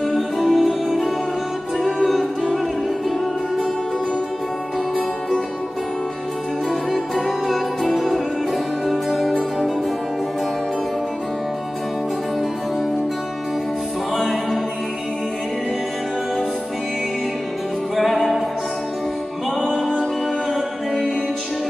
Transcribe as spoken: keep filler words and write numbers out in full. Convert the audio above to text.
Find me in a field of grass, Mother Nature.